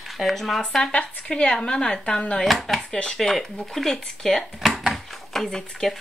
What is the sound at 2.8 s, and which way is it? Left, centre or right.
Speech, centre.